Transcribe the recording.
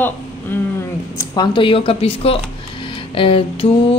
Quanto io capisco, tu.